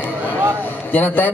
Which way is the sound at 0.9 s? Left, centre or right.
Left.